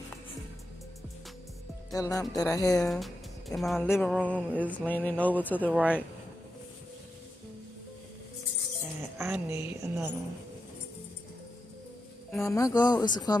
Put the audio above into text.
The lamp that I have in my living room is leaning over to the right, and I need another one. Now my goal is to come